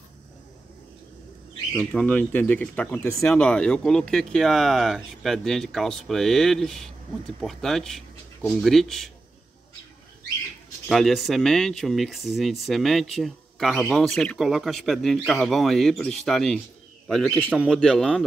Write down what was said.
Tentando entender o que está acontecendo, ó. Eu coloquei aqui as pedrinhas de cálcio para eles, muito importante, com grit. Tá ali a semente, um mixzinho de semente. Carvão, sempre coloco as pedrinhas de carvão aí para eles estarem. Pode ver que eles estão modelando.